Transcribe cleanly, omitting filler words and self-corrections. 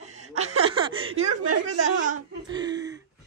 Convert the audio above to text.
You remember that, huh?